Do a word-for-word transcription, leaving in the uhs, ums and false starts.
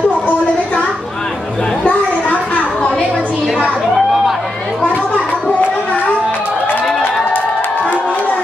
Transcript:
ดวกโอนเลยไหมจ๊ะ ได้เลยครับอ่ะขอเลขบัญชีค่ะ วัดพระบาทน้ำพุนะคะ ทางนี้เลย